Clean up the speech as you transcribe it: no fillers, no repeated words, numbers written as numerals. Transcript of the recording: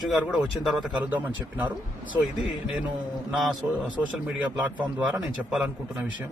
గారు కూడా వచ్చిన తర్వాత కలుద్దామని చెప్పినారు. సో ఇది నేను నా social media platform ద్వారా నేను చెప్పాలనుకుంటున్న విషయం.